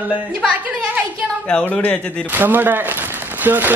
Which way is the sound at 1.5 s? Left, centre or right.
Centre.